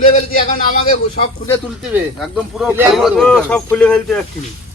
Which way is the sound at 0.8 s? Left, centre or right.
Left.